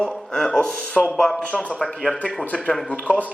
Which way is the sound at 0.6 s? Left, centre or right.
Left.